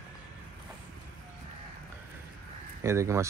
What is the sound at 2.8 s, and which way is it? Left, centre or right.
Speech, centre.